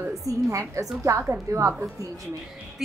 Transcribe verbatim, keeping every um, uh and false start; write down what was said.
Scene है, सो क्या करते हो आप लोग तीज में?